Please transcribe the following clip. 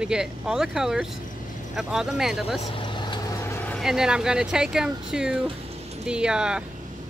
To get all the colors of all the mandalas, and then I'm going to take them to the